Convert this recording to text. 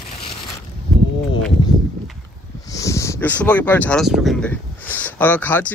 오, 이거 수박이 빨리 자랐으면 좋겠는데. 아까 가지.